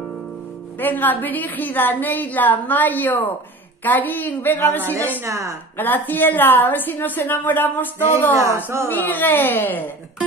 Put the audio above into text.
Venga, Brígida, Neila, Mayo, Karim, venga, a ver si nos... Graciela, a ver si nos enamoramos todos. Neila, todos. Miguel.